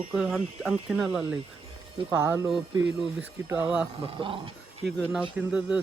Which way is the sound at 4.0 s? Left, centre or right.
Centre.